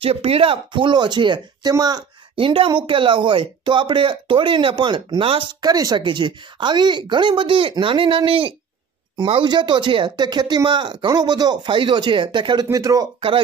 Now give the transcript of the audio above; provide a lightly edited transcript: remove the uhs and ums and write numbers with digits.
જે પીળા ફૂલો છે તેમાં ઈંડા મૂકેલા હોય તો આપણે તોડીને પણ નાશ કરી શકીએ છીએ. આવી ઘણી બધી નાની નાની માવજતો છે તે ખેતીમાં ઘણો બધો ફાયદો છે તે ખેડૂત મિત્રો કરાવી.